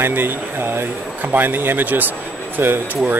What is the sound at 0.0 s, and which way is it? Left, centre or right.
Speech, right.